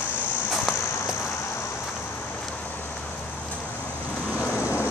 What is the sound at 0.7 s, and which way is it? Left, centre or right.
Walk, centre.